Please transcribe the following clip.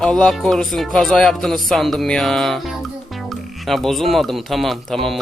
Allah korusun, kaza yaptınız sandım ya. Ha, bozulmadı mı? Tamam.